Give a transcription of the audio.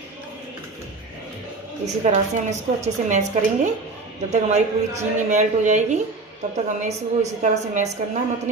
इसी तरह से हम इसको अच्छे से मैश करेंगे। जब तक हमारी पूरी चीनी मेल्ट हो जाएगी तब तक हमें इसको इसी तरह से मैश करना है।